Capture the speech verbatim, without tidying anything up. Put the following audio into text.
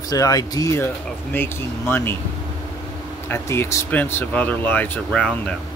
The idea of making money at the expense of other lives around them.